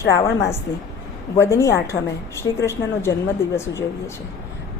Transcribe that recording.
શ્રાવણ માસની વદની આઠમે શ્રી કૃષ્ણનો જન્મદિવસ ઉજવીએ છીએ.